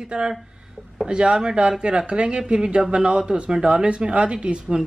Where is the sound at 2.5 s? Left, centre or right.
Right.